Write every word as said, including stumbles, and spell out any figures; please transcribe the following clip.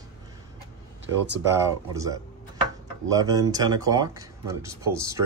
Till it's about, what is that, eleven, ten o'clock. And then it just pulls straight.